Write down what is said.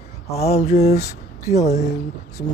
I'm just killing some.